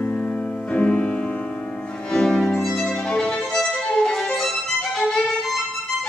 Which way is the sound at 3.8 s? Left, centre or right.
Centre.